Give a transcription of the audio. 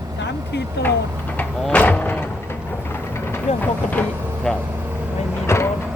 3 ขีดตลอด อ๋อ เรื่องปกติ ครับ ไม่มีร้อน